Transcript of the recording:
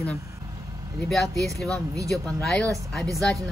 Ребята, если вам видео понравилось, обязательно.